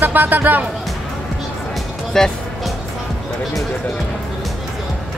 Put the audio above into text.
Patah dong. Ses. Dari ini udah dari.